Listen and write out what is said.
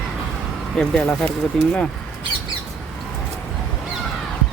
எப்படி அழகாக இருக்குது பார்த்தீங்களா?